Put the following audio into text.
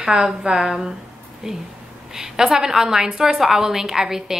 They also have an online store, so I will link everything.